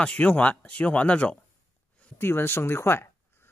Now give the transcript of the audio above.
循环循环的走，地温升的快。